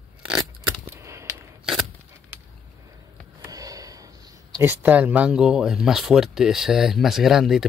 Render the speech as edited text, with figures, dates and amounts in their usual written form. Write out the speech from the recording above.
Esta, el mango es más fuerte, o sea, es más grande y te